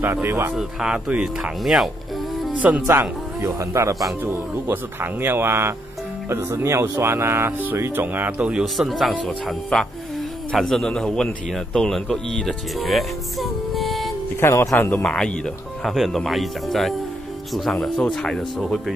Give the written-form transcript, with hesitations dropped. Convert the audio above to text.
大对话是它对糖尿、肾脏有很大的帮助。如果是糖尿啊，或者是尿酸啊、水肿啊，都由肾脏所产生的那个问题呢，都能够一一的解决。你看的话，它很多蚂蚁的，它会很多蚂蚁长在树上的，时候采的时候会被。